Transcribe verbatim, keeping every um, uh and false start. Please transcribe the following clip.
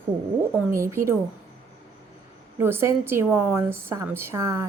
หูองค์นี้พี่ดู ดูเส้นจีวรสามชา